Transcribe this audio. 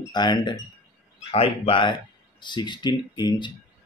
and 5 by 16 inch.